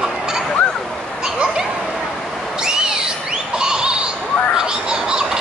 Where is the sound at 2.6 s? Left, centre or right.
Centre.